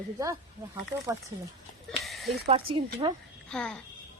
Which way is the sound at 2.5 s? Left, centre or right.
Centre.